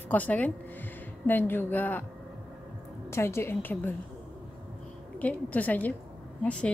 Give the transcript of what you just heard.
Course lah kan. Dan juga charger and cable. Okay, itu saja. Terima kasih.